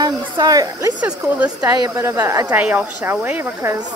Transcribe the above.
So let's just call this day a bit of a day off, shall we? Because